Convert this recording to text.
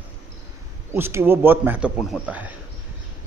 उसकी वो बहुत महत्वपूर्ण होता है।